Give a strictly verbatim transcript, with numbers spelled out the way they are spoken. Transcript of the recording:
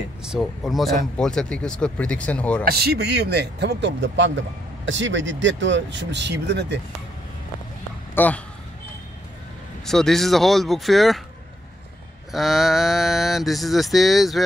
So almost हम बोल सकते हैं कि उसको प्रिडिक्शन हो रहा है। ꯑꯁꯤꯕꯒꯤ ꯌꯨꯝꯅꯦ ꯊꯕꯛ ꯇꯧꯕꯗ ꯄꯥꯡꯗꯕ ꯑꯁꯤꯕꯩꯗꯤ ꯗꯦꯠꯇꯣ ꯁꯨꯝ ꯁꯤꯕꯗ ꯅꯠꯇꯦ। Oh, so this is the whole book fair, and this is the stage where.